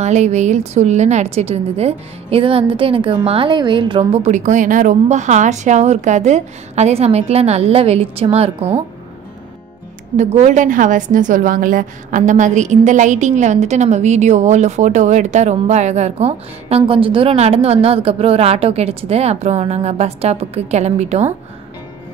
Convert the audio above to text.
மாலை வெயில் சுல்லுன்னு அடிச்சிட்டு இருந்தது. இது வந்துட்டு எனக்கு மாலை வெயில் ரொம்ப பிடிக்கும். ஏன்னா ரொம்ப ஹார்ஷாகவும் இருக்காது, அதே சமயத்தில் நல்ல வெளிச்சமாக இருக்கும். இந்த கோல்டன் ஹவர்ஸ்னு சொல்லுவாங்கள்ல, அந்த மாதிரி இந்த லைட்டிங்கில் வந்துட்டு நம்ம வீடியோவோ இல்லை ஃபோட்டோவோ எடுத்தால் ரொம்ப அழகாக இருக்கும். நாங்கள் கொஞ்சம் தூரம் நடந்து வந்தோம். அதுக்கப்புறம் ஒரு ஆட்டோ கிடச்சிது. அப்புறம் நாங்கள் பஸ் ஸ்டாப்புக்கு கிளம்பிட்டோம்.